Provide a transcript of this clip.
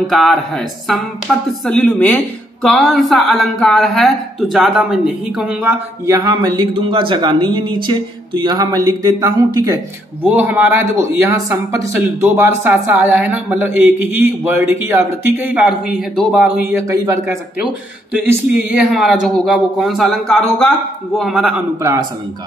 अलंकार है? संपत्ति सलिल में कौन सा अलंकार है? तो ज्यादा मैं नहीं कहूंगा, यहां मैं लिख दूंगा, जगह नहीं है नीचे तो यहां मैं लिख देता हूं, ठीक है। वो हमारा है, देखो यहां संपत्ति सलिल दो बार साथ साथ आया है ना, मतलब एक ही वर्ड की आवृत्ति कई बार हुई है, दो बार हुई है, कई बार कह सकते हो। तो इसलिए ये हमारा जो होगा वो कौन सा अलंकार होगा? वो हमारा अनुप्रास अलंकार।